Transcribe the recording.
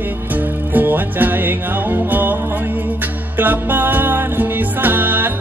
หัวใจเหงาหงอย กลับบ้านอีสาน